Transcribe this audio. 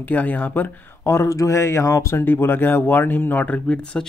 क्या है यहाँ पर। और जो है यहाँ ऑप्शन डी बोला गया है warn him not repeat such।